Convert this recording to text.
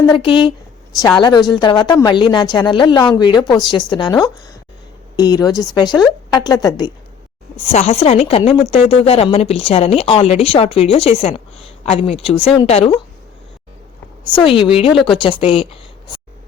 అందరికీ చాలా రోజుల తర్వాత మళ్ళీ నా ఛానల్లో long video post చేస్తున్నాను. ఈరోజు స్పెషల్ అట్ల తద్ది. సహస్రాన్ని కన్నె ముత్తైదుగా రమ్మని పిలిచారని already short video చేశాను, అది మీరు చూసే ఉంటారు. సో ఈ వీడియోలోకి వచ్చేస్తే,